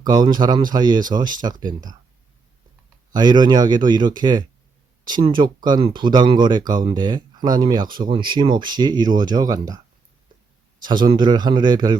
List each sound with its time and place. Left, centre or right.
0.0 s speech: centre
3.1 s speech: centre
10.8 s speech: centre